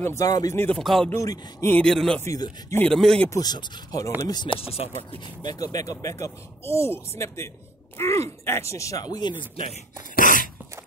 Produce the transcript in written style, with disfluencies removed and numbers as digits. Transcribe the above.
Them zombies neither from Call of Duty. You ain't did enough either. You need a million push-ups. Hold on, let me snatch this off right quick. Back up, back up, back up. Ooh, snap that. Action shot. We in this thing.